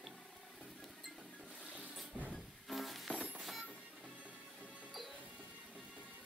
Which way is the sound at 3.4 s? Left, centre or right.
Centre.